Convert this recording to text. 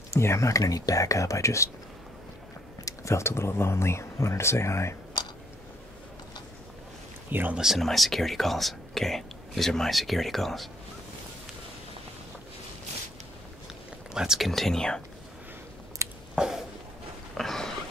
Yeah, I'm not gonna need backup. I just felt a little lonely. Wanted to say hi. You don't listen to my security calls, okay? These are my security calls. Let's continue.